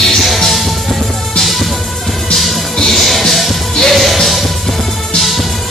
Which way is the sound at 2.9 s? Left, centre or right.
Centre.